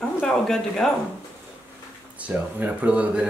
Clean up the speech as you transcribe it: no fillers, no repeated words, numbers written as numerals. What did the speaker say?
I'm about good to go. So we're going to put a little bit